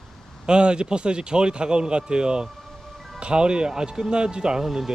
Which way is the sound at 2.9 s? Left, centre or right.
Centre.